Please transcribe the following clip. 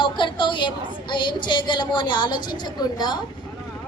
ఒకరితో ఏం చేయగలము అని ఆలోచించకుండా.